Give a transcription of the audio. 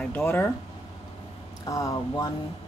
My daughter, one.